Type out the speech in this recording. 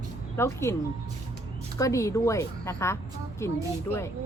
แล้วกลิ่น ก็ดีด้วยนะคะกลิ่นดีด้วย